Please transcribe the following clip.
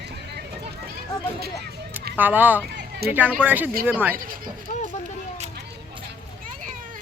বাবা রিটার্ন করে এসে দিবে মায়ের।